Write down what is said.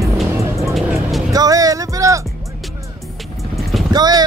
Go ahead, lift it up. Go ahead.